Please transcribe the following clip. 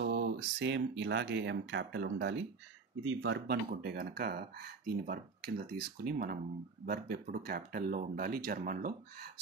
Same ఇలాగే ఎం capital ఉండాలి. ఇది వర్బ్ అనుకుంటే కనుక దీన్ని వర్బ్ కింద తీసుకుని మనం వర్బ్ ఎప్పుడు క్యాపిటల్లో ఉండాలి జర్మన్లో.